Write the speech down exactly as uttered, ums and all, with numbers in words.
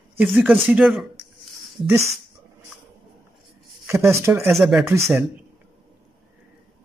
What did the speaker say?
If we consider this capacitor as a battery cell,